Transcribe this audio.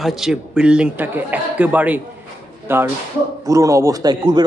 হচ্ছে বিল্ডিংটাকে একেবারে তার পুরনো অবস্থায়, পূর্বের।